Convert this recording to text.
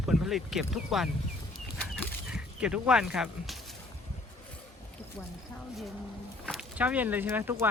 ผลผลิตเก็บทุกวัน เก็บทุกวันครับ ทุกวันเช้าเย็น เช้าเย็นเลยใช่ไหมทุกวัน